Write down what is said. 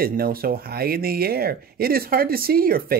Snow so high in the air, it is hard to see your face.